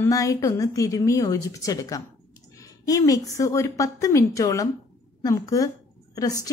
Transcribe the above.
നന്നായിട്ടൊന്ന് തിരുമി യോജിപ്പിച്ചെടുക്കാം. ഈ മിക്സ് ഒരു 10 മിനിറ്റോളം നമുക്ക് റെസ്റ്റ്.